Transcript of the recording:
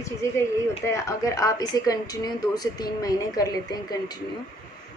चीज़ें का यही होता है, अगर आप इसे कंटिन्यू 2 से 3 महीने कर लेते हैं कंटिन्यू।